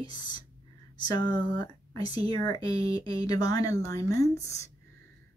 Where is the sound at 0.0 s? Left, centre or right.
Centre.